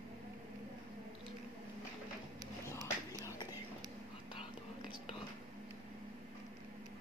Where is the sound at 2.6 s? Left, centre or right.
Centre.